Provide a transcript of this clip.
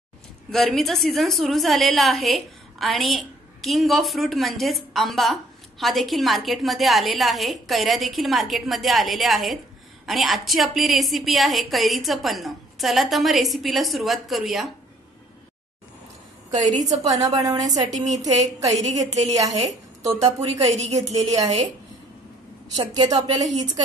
गरमीचा season सुरू झालेला आहे आणि king of fruit म्हणजेच आंबा हा देखील मार्केटमध्ये आलेला आहे. कैऱ्या देखील मार्केटमध्ये आलेल्या आहेत आणि आजची आपली रेसिपी आहे कैरीचं पन्ह. चला तर मग रेसिपीला सुरुवात करूया. कैरीचं पन्ह बनवण्यासाठी मी इथे कैरी घेतलेली आहे, तोतापुरी कैरी घेतलेली आहे. शक्यतो आपल्याला हीच